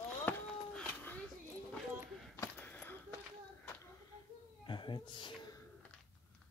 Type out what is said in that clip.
Evet.